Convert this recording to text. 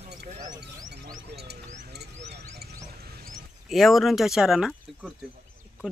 ఏ ఊరు నుంచి వచ్చారన్న? కుర్తి.